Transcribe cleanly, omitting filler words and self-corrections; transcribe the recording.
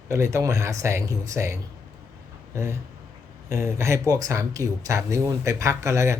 ก็เลยต้องมาหาแสงหิวแสง นะ ก็ให้พวกสามกิ่วสามนิ้วมันไปพักก็แล้วกัน